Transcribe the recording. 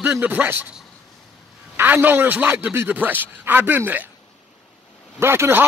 Been depressed. I know what it's like to be depressed. I've been there. Back in the